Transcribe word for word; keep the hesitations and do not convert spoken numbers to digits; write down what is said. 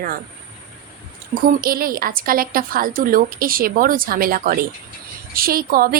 না। ঘুম এলেই আজকাল একটা ফালতু লোক এসে বড় ঝামেলা করে। সেই কবে।